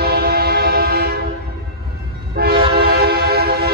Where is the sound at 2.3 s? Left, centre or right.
Right.